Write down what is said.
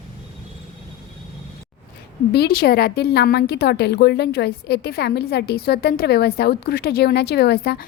बीड शहरातील नामांकित hotel golden choice येथे फॅमिलीसाठी स्वतंत्र व्यवस्था, उत्कृष्ट जेवणाची व्यवस्था.